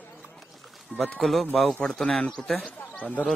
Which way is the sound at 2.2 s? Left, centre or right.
Left.